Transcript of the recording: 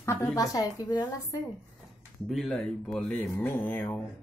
আপনার বাসায় কি বিড়াল আছে? বিলাই বলে মেও।